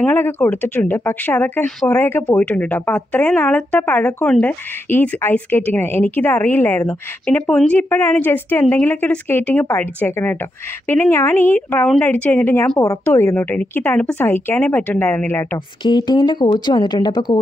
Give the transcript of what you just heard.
ങ്ങളൊക്കെ കൊടുത്തിട്ടുണ്ട്. പക്ഷെ അതൊക്കെ കുറേയൊക്കെ പോയിട്ടുണ്ട് കേട്ടോ. അപ്പോൾ അത്രയും നാളത്തെ പഴക്കമുണ്ട് ഈ ഐസ് സ്കേറ്റിങ്ങിന്. എനിക്കിത് അറിയില്ലായിരുന്നു. പിന്നെ പൊഞ്ചി ഇപ്പോഴാണ് ജസ്റ്റ് എന്തെങ്കിലുമൊക്കെ ഒരു സ്കേറ്റിംഗ് പഠിച്ചേക്കണേ കേട്ടോ. പിന്നെ ഞാൻ ഈ റൗണ്ട് അടിച്ച് കഴിഞ്ഞിട്ട് ഞാൻ പുറത്ത് പോയിരുന്നു കേട്ടോ. എനിക്ക് തണുപ്പ് സഹിക്കാനേ പറ്റുണ്ടായിരുന്നില്ല കേട്ടോ. സ്കേറ്റിങ്ങിന്റെ കോച്ച് വന്നിട്ടുണ്ട്. അപ്പോൾ